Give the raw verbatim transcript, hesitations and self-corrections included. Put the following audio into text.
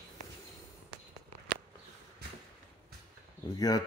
We got